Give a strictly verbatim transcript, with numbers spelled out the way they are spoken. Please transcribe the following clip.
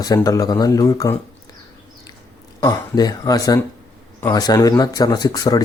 സെൻറ്ററിലൊക്കെ നല്ല ഒഴുക്കാണ്. ആ ദേ ആശാൻ ആശാൻ വരുന്ന അച്ചറിനെ സിക്സർ.